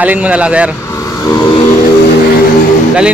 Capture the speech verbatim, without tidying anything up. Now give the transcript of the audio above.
Alin mo na lang, sir. Dalhin.